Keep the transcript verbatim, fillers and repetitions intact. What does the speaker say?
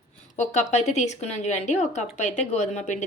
ఒక కప్ అయితే తీసుకున్నాను చూడండి. ఒక కప్ అయితే గోధుమ పిండి.